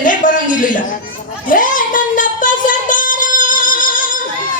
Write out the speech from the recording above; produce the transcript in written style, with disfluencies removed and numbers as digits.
ಬರಂಗಿರ್ಲಿಲ್ಲ. ಹೇ ನನ್ನಪ್ಪ ಸರ್ದಾರ.